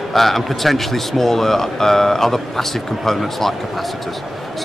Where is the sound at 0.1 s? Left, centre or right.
Centre.